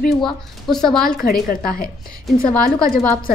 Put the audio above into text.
भी हुआ वो सवाल खड़े करता है। इन सवालों का जवाब।